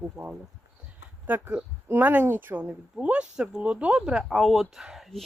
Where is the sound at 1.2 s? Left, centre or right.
Right.